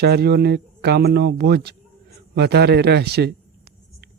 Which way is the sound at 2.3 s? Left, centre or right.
Right.